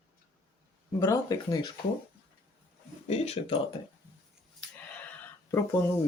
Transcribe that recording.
Брати книжку і читати. Пропоную.